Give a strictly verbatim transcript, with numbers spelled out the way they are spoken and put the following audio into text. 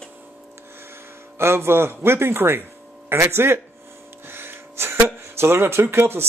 of uh, whipping cream. And that's it. So there's our two cups of